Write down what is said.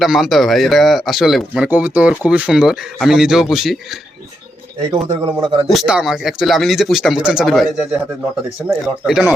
এটা মানতে হবে ভাই, এটা আসলে মানে কবুতর খুবই সুন্দর, আমি নিজেও পুষি। এই কবুতরগুলো মনে করেন যে পুষতাম অ্যাকচুয়ালি, আমি নিজে পুষতাম, বুঝছেন সাবির ভাই? এই যে হাতে নটটা দেখছেন না, এই নটটা এটা।